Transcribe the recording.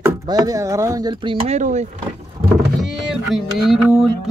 Vaya, ve, agarraron ya el primero, ve. Y el primero.